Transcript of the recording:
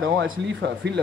Dog altså lige før filter.